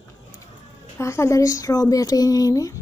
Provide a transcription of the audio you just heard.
Rasa dari stroberinya ini.